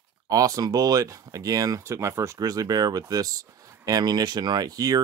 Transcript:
Awesome bullet. Again, took my first grizzly bear with this ammunition right here.